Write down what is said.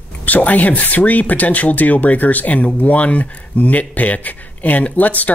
So I have three potential deal breakers and one nitpick, and let's start.